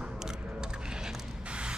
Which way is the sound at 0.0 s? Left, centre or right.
Centre.